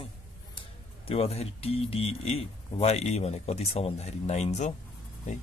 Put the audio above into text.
त्यो गर्दाखेरि टिडिए वाइए भने कति छ भन्दाखेरि 9 छ है।